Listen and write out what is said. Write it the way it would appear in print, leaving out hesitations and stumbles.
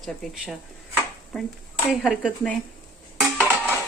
त्याच्यापेक्षा पण काही हरकत नाही.